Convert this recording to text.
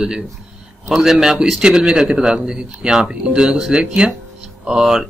हो जाएगा। For example मैं आपको इस टेबल में करके बता दूँ, देखिए यहाँ पे इन दोनों को सिलेक्ट किया और।